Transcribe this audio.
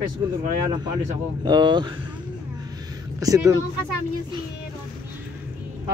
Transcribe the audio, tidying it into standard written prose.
Pest control, kaya lang paalis ako. Oo. Kasi doon Doon kasama niyo si Rodney.